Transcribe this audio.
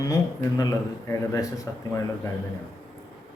എന്നുള്ളത് ഏകദേശം സത്യമായുള്ള ഒരു കാര്യം തന്നെയാണ്.